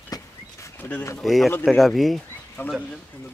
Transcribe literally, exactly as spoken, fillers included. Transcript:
এই একটা গাভী।